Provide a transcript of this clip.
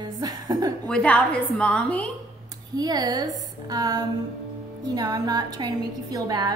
Without his mommy? He is. You know, I'm not trying to make you feel bad.